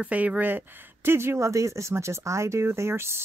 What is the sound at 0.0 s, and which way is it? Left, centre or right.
Speech, right.